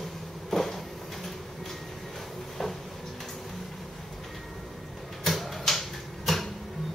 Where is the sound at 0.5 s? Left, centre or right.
Centre.